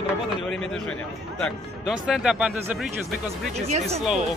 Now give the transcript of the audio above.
Работать во время движения. Так, don't stand up under the bridges because bridges is slow.